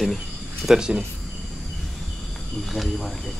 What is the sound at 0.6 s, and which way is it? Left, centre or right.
Speech, centre.